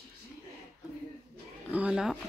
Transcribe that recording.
Voilà.